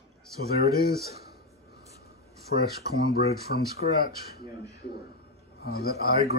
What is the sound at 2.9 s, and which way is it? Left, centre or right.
Speech, left.